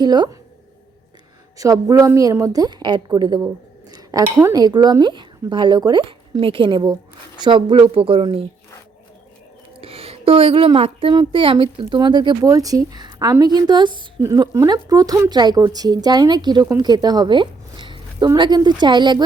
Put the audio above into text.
ছিল সবগুলো আমি এর মধ্যে অ্যাড করে দেব। এখন এগুলো আমি ভালো করে মেখে নেব সবগুলো উপকরণই। তো এগুলো মাখতে মাখতে আমি তোমাদেরকে বলছি, আমি কিন্তু আজ মানে প্রথম ট্রাই করছি, জানি না কীরকম খেতে হবে। তোমরা কিন্তু চাইলে একবার।